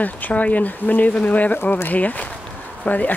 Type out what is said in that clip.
Try and manoeuvre my way over here where the